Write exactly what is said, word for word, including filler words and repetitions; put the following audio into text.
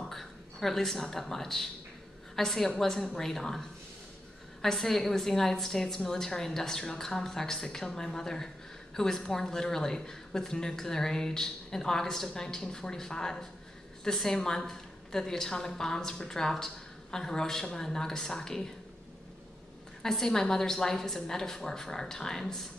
Or at least not that much. I say it wasn't radon. I say it was the United States military-industrial complex that killed my mother, who was born literally with the nuclear age in August of nineteen forty-five, the same month that the atomic bombs were dropped on Hiroshima and Nagasaki. I say my mother's life is a metaphor for our times.